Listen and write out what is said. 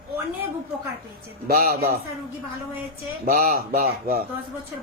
অনেক উপকার পেয়েছে। বাহ, বাহ। ক্যান্সার রোগী ভালো হয়েছে। বাহ বাহ বাহ। 10 বছর।